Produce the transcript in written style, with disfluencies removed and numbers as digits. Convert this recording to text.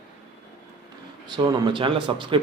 So நம்ம சேனலை subscribe.